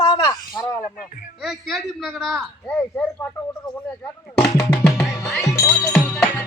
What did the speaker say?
ஆமா. பரவாயில்லம்மா. ஏய் கேடி நகடா. ஏய் சரி, பட்டம் விட்டுக்க உன்னைய கேட்டேன்.